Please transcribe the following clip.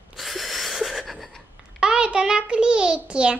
А, это наклейки.